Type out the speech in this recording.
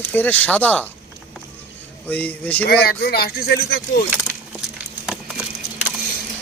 ফেরে সাদা ওই বেশিরভাগ। একজন আসতে চাইলে তা কই?